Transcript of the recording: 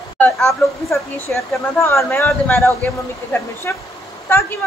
आप लोगों के साथ ये शेयर करना था। और मैं और दिमारा हो गए मम्मी के घर में शिफ्ट, ताकि।